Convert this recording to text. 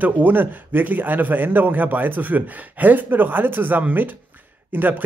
Ohne wirklich eine Veränderung herbeizuführen. Helft mir doch alle zusammen mit.